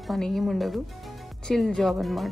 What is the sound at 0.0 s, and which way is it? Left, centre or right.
Speech, centre.